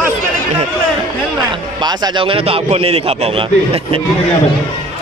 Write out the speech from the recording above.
पास आ जाऊंगा ना तो आपको नहीं दिखा पाऊंगा।